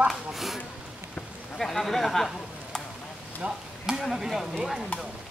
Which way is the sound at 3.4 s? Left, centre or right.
Centre.